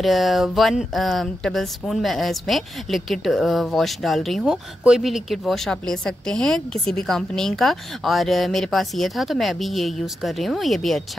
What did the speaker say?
1 table spoon मैं इसमें liquid wash डाल रही हूँ। कोई भी लिक्विड वॉश आप ले सकते हैं किसी भी कंपनी का, और मेरे पास ये था तो मैं अभी ये यूज़ कर रही हूँ, ये भी अच्छा।